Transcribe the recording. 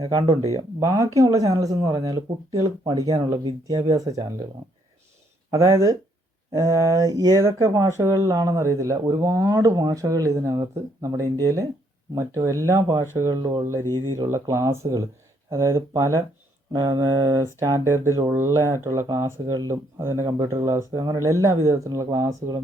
കണ്ടുകൊണ്ടിരിക്കാം. ബാക്കിയുള്ള ചാനൽസ് എന്ന് പറഞ്ഞാൽ കുട്ടികൾക്ക് പഠിക്കാനുള്ള വിദ്യാഭ്യാസ ചാനലുകളാണ്. അതായത് ഏതൊക്കെ ഭാഷകളിലാണെന്നറിയത്തില്ല, ഒരുപാട് ഭാഷകൾ ഇതിനകത്ത് നമ്മുടെ ഇന്ത്യയിലെ മറ്റു എല്ലാ ഭാഷകളിലുമുള്ള രീതിയിലുള്ള ക്ലാസ്സുകൾ, അതായത് പല സ്റ്റാൻഡേർഡിലുള്ളതായിട്ടുള്ള ക്ലാസ്സുകളിലും അതിന്റെ കമ്പ്യൂട്ടർ ക്ലാസ്, അങ്ങനെയുള്ള എല്ലാ വിധത്തിലുള്ള ക്ലാസ്സുകളും.